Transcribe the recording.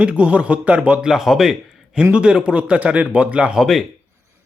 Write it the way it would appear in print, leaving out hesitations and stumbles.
গুহর হত্যার বদলা হবে? হিন্দুদের ওপর অত্যাচারের বদলা হবে?